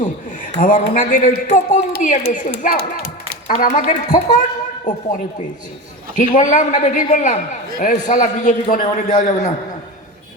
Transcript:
আবার ওনাদের ওই টোকন দিয়ে গেছে, যাও। আর আমাদের খোকন ও পরে পেয়েছে। ঠিক বললাম না ঠিক বললাম? এই শালা বিজেপি করে, ওরে দেওয়া যাবে না।